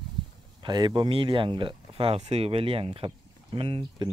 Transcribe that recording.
ไผบ่มีเลี้ยงก็ฟ้าวซื้อไว้เลี้ยงครับ มันเป็น